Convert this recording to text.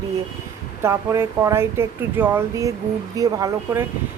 দিয়ে। তারপরে কড়াইতে একটু জল দিয়ে গুড় দিয়ে ভালো করে।